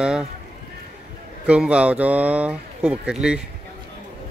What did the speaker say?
Cơm vào cho khu vực cách ly.